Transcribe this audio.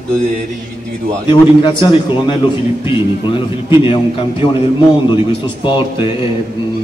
Dei rilievi individuali. Devo ringraziare il colonnello Filippini. Il colonnello Filippini è un campione del mondo di questo sport, è